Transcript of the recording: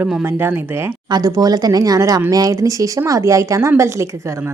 മൊമെന്റാണിത്. അതുപോലെ തന്നെ ഞാനൊരു അമ്മയായതിനു ശേഷം ആദ്യമായിട്ടാണ് അമ്പലത്തിലേക്ക് കയറുന്നത്.